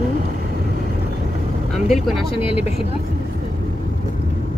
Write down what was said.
عم دلكن عشان يلي بحب.